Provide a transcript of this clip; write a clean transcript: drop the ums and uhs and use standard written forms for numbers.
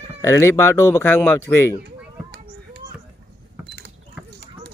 ឥឡូវនេះបាល់ដូរមកខាងមកឆ្វេង។